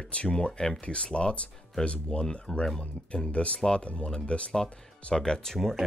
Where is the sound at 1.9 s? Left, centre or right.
Centre.